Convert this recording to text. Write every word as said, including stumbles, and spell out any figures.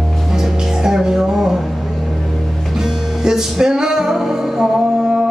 To carry on. It's been a long.